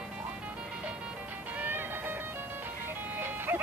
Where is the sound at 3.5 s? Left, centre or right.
Right.